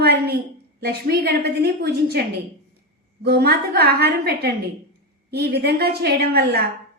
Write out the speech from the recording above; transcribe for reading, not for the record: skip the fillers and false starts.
వారిని, లక్ష్మీ గణపతిని పూజించండి. గోమాతకు ఆహారం పెట్టండి. ఈ విధంగా చేయడం వల్ల